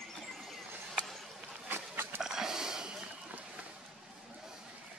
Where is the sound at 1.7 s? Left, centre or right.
Right.